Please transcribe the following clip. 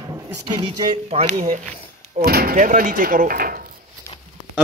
इसके नीचे पानी है और कैमरा नीचे करो।